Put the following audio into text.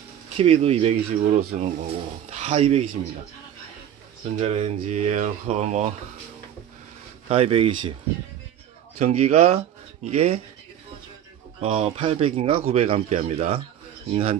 TV도 220으로 쓰는 거고 다 220입니다. 전자레인지, 에어컨 뭐 다 220. 전기가 이게 800인가 900A입니다. 인산.